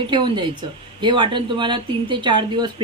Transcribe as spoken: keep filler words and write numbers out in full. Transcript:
ठेवून द्यायचं. हे वाटण तुम्हाला तीन ते चार दिवस.